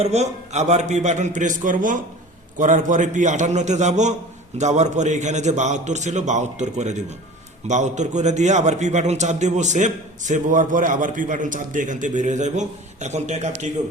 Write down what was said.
করব, আবার P button press করব, করার পরে P58-তে যাব, যাওয়ার পরে এখানে যে 72 ছিল 72 করে দিব। 72 করে দিয়ে আবার পি বাটন চাপ দেবো, সেভ। সেভ হওয়ার পরে আবার পি বাটন চাপ দিয়ে এখান থেকে বেরিয়ে যাব। এখন টেক আপ ঠিক হবে।